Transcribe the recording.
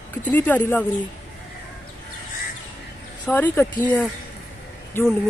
कितनी प्यारी लग रही है, सारी इकट्ठी हैं झुंड में।